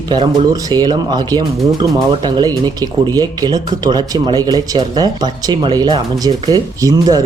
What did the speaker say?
பெரம்பலூர், சேலம் ஆகிய 3 மாவட்டங்களை இணைக்கக்கூடிய கிழக்கு தொடர்ச்சி மலைகளைச் சேர்ந்த பச்சை மலையில அமைஞ்சிருக்கு. இந்த